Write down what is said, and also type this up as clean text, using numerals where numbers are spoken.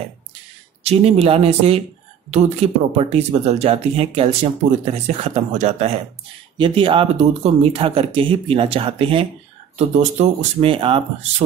चीनी मिलाने से दूध की प्रॉपर्टीज़ बदल जाती हैं, कैल्शियम पूरी तरह से ख़त्म हो जाता है। यदि आप दूध को मीठा करके ही पीना चाहते हैं तो दोस्तों उसमें आप